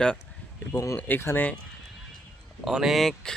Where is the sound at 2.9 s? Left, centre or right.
Centre.